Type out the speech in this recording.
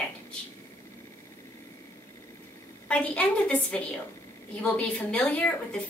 Bandage. By the end of this video, you will be familiar with the